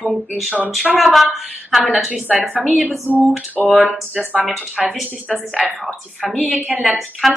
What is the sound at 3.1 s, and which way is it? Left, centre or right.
Speech, right.